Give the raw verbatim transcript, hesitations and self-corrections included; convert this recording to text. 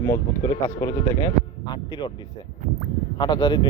মজবুত করে কাজ করেছে। দেখেন, আটটি রড দিছে হাটহাজারী।